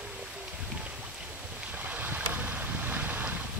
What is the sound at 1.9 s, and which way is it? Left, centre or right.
Boat, right.